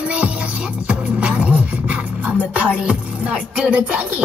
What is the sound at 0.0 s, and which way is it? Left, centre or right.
Music, right.